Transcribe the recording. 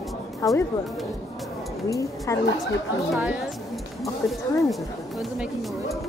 However, we hadn't taken note of the time difference. Birds are making noise.